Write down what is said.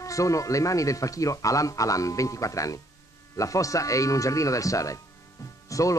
Sono le mani del fakiro Alan Alan, 24 anni. La fossa è in un giardino del Surrey. Solo